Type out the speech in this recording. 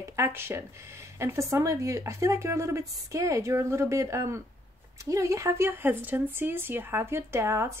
Action. And for some of you, I feel like you're a little bit scared. You're a little bit, you know, you have your hesitancies, you have your doubts.